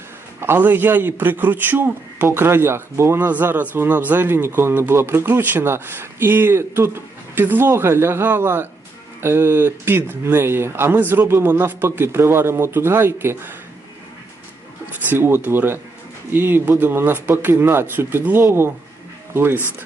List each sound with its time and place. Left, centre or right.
0.3 s speech: right
3.2 s speech: right
15.1 s speech: right